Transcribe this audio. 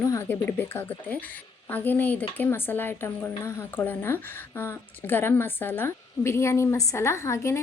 ಹಾಗೆ ಬಿಡಬೇಕಾಗುತ್ತೆ. ಹಾಗೆಯೇ ಇದಕ್ಕೆ ಮಸಾಲ ಐಟಮ್ಗಳನ್ನ ಹಾಕೊಳ್ಳೋಣ. ಗರಂ ಮಸಾಲ, ಬಿರಿಯಾನಿ ಮಸಾಲ, ಹಾಗೆಯೇ.